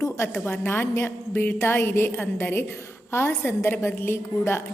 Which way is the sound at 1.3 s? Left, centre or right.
Left.